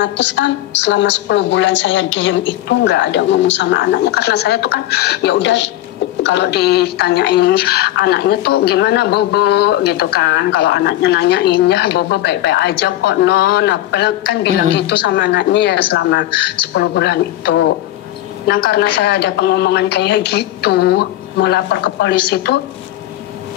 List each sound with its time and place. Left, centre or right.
0.0 s a woman's voice: left